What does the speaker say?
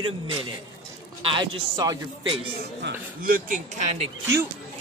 A minute. I just saw your face. Looking kinda cute.